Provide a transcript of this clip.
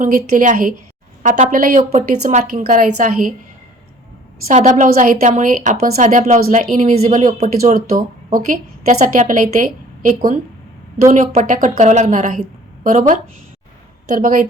घेतलेली आहे. आता आपल्याला योगपट्टीचं मार्किंग करायचं आहे. साधा ब्लाऊज आहे, त्यामुळे आपण साध्या ब्लाऊजला इनविजिबल योगपट्टी जोडतो. ओके, त्यासाठी आपल्याला इथे एकूण 2 योगपट्ट्या कट कराव्या लागणार आहेत, बरोबर. तर बघा.